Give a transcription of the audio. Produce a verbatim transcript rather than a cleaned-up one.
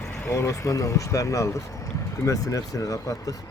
Oğul Osman'dan kuşlarını aldık. Kümesin hepsini kapattık.